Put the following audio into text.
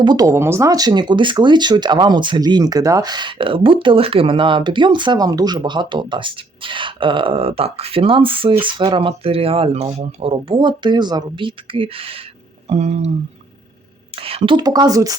Побутовому значенні, кудись кличуть, а вам оце ліньки. Да? Будьте легкими на підйом, це вам дуже багато дасть. Так, фінанси, сфера матеріального, роботи, заробітки. Ну, тут показують.